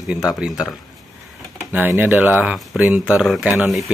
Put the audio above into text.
Tinta Printer. Nah, ini adalah printer Canon IP.